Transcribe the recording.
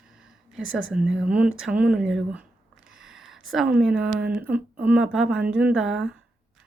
했었어. 내가 창문을 열고 싸우면은 엄마 밥 안 준다.